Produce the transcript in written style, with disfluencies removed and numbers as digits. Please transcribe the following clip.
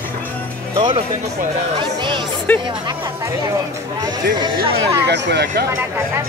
Todos los tengo cuadrados. Ay, ve, ellos se van a casar. Sí, ellos van a llegar por acá. Para casar.